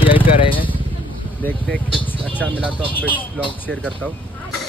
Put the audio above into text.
यहीं पे रहे हैं, देखते हैं कुछ अच्छा मिला तो आपको ब्लॉग शेयर करता हूँ।